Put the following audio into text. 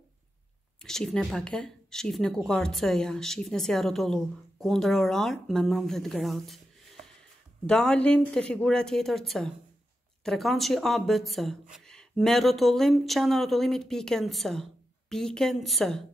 Shifne pak e, shifne ku ka ardhë C-ja, shifne si a rrotullu, kundër orar me 90 gradë. Dalim te figura tjetër C. Trekëndëshi ABC. Me rrotullim, qendër rrotullimit pikën C. Pikën C.